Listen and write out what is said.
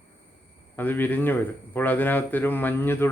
അത് വിരിഞ്ഞു വരും. അപ്പോൾ അതിനകത്തൊരു മഞ്ഞ്.